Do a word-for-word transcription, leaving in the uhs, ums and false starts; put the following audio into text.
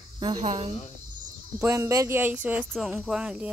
Ajá. Pueden ver, ya hizo esto don Juan el día.